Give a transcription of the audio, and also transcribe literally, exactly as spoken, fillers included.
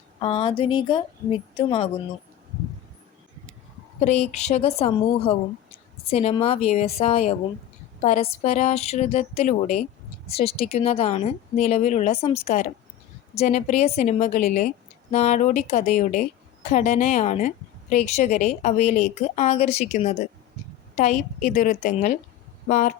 ആധുനിക മിത്തുമാകുന്നു. പ്രേക്ഷകസമൂഹവും സിനിമാവ്യവസായവും പരസ്പരാശ്രിതത്വത്തിലൂടെ സൃഷ്ടിക്കുന്നതാണ് നിലവിലുള്ള സംസ്കാരം. ജനപ്രിയ സിനിമകളിലെ നാടോടിക്കഥയുടെ ഘടനയാണ് പ്രേക്ഷകരെ അവയിലേക്ക് ആകർഷിക്കുന്നത്. ടൈപ്പ് ഇതിവൃത്തങ്ങൾ.